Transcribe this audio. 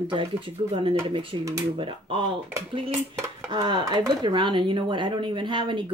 Get your Goo Gone in there to make sure you remove it all completely. I've looked around and you know what? I don't even have any Goo.